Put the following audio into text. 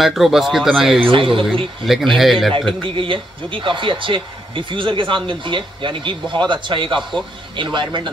Metro bus की तरह ये यूज होगी, लेकिन है इलेक्ट्रिक। दी गई है जो कि काफी अच्छे डिफ्यूजर के साथ मिलती है, यानी कि बहुत अच्छा एक आपको एनवायरनमेंट।